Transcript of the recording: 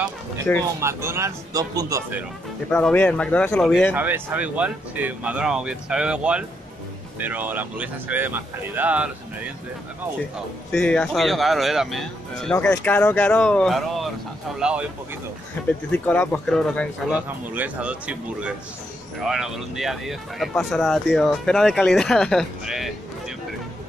Es como McDonald's 2.0. Sí, pero lo bien, McDonald's lo bien. Sabe igual, sí, McDonald's bien, sabe igual, pero la hamburguesa se ve de más calidad, los ingredientes. A mí me ha gustado. Sí, ya Un poquillo caro, también. Si no, que es caro, caro. Claro, nos han hablado hoy un poquito. 25 lapos creo nos han salado. Dos hamburguesas, dos cheeseburgers. Pero bueno, por un día, tío, está bien. No pasa nada, tío. Cena de calidad. Hombre, siempre.